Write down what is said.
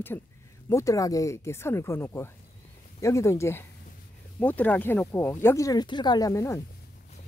못 들어가게 이렇게 선을 그어놓고, 여기도 이제 못 들어가게 해놓고, 여기를 들어가려면은.